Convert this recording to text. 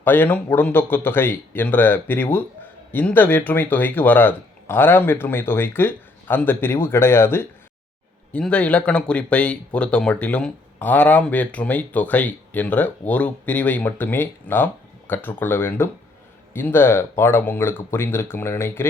பயனும் உடன்தொக்கு தொகை என்ற பிரிவு இந்த வேற்றுமை தொகைக்கு வராது. ஆறாம் வேற்றுமை தொகைக்கு அந்த பிரிவு கிடையாது. இந்த இலக்கண குறிப்பை பொறுத்த மட்டிலும் ஆறாம் வேற்றுமை தொகை என்ற ஒரு பிரிவை மட்டுமே நாம் கற்றுக்கொள்ள வேண்டும். இந்த பாடம் உங்களுக்கு புரிந்திருக்கும் என நினைக்கிறேன்.